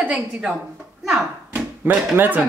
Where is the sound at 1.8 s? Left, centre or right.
Right.